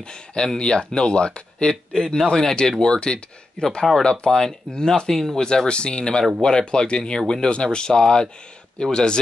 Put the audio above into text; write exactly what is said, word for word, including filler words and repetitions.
And yeah, no luck. It, it nothing I did worked. It you know powered up fine. Nothing was ever seen, no matter what I plugged in here. Windows never saw it. It was as